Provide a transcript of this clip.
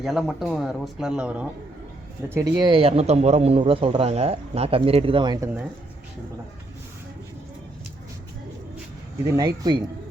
இலை மட்டும் ரோஸ் கலரில் வரும். இந்த செடியே 250 ரூபா 300 ரூபா சொல்கிறாங்க. நான் கம்மி ரேட்டுக்கு தான் வாங்கிட்டு வந்தேன். இது நைட் குயின்.